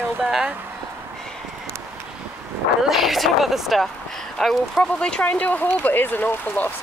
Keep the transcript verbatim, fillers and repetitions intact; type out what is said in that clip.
There. And loads of other stuff. I will probably try and do a haul, but it is an awful lot of